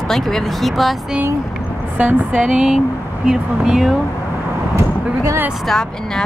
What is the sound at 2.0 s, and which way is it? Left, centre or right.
Speech, right.